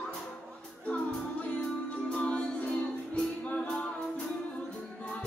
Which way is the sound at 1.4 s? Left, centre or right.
Left.